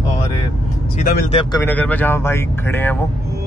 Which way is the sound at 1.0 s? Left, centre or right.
Left.